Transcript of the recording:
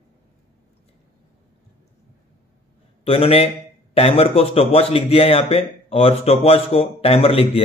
तो इन्होंने टाइमर को स्टॉप वॉच लिख दिया है यहाँ पे और स्टॉप वॉच को टाइमर लिख दिया।